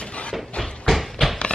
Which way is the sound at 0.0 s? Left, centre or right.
Left.